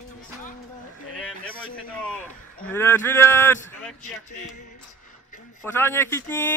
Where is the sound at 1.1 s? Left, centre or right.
Centre.